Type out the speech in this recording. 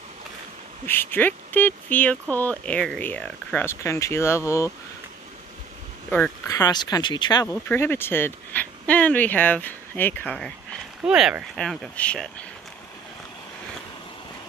Restricted vehicle area, cross-country level or cross-country travel prohibited. And we have a car. Whatever, I don't give a shit.